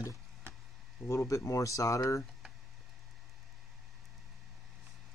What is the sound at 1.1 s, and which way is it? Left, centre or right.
Speech, left.